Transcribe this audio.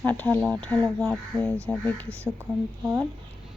আঠালো আঠালো ভাব হয়ে যাবে কিছুক্ষণ পর।